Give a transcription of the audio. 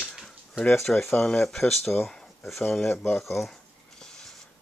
Right after I found that pistol, I found that buckle.